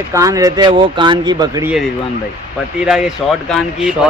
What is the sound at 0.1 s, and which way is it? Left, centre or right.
Speech, centre.